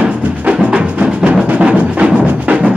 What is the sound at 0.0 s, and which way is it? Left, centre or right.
Music, right.